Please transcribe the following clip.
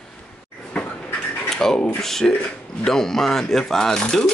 Oh shit. Don't mind if I do.